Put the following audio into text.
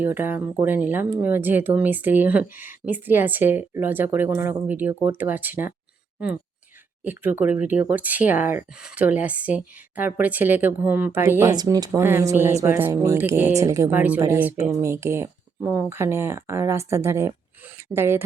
ভিডিওটা করে নিলাম। এবার যেহেতু মিস্ত্রি মিস্ত্রি আছে, লজ্জা করে কোনো রকম ভিডিও করতে পারছি না। একটু করে ভিডিও করছি আর চলে আসছি। তারপরে ছেলেকে ঘুম পাড়িয়ে 5 মিনিট পর মেয়ে চলে আসবে, তাই স্কুল থেকে মেয়েকে ছেলেকে ঘুম বাড়ি চলে আসবে। পাড়িয়ে একটু মেয়েকে ওখানে রাস্তার ধারে দাঁড়িয়ে।